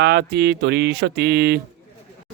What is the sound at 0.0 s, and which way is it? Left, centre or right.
A man's voice, right.